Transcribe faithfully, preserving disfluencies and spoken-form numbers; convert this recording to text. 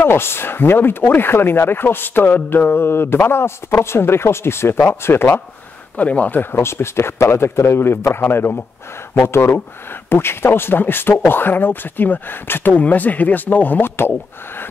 Daedalus měl být urychlený na rychlost dvanáct procent rychlosti světa, světla. Tady máte rozpis těch peletek, které byly vrhané do motoru. Počítalo se tam i s tou ochranou před tím, před tou mezihvězdnou hmotou.